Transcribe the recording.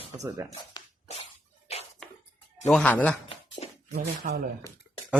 สุดอะ ลงอาหารไหมล่ะ ไม่ได้เข้าเลย